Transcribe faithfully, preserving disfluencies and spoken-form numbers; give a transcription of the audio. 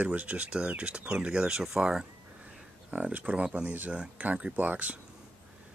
Was just uh, just to put them together so far. Uh, just put them up on these uh, concrete blocks.